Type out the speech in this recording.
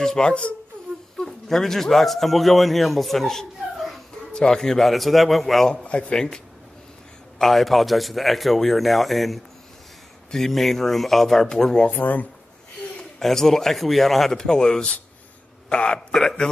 Juice box. Grab your juice box, and we'll go in here and we'll finish talking about it. So that went well, I think. I apologize for the echo. We are now in the main room of our boardwalk room. And it's a little echoey. I don't have the pillows. The